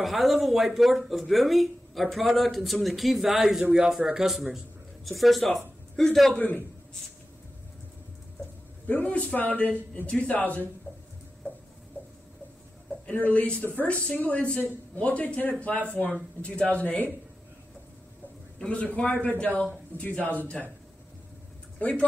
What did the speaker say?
A high-level whiteboard of Boomi, our product, and some of the key values that we offer our customers. So first off, who's Dell Boomi? Boomi was founded in 2000 and released the first single-instance multi-tenant platform in 2008 and was acquired by Dell in 2010. We